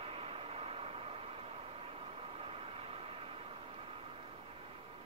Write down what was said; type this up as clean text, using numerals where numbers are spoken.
(no speech)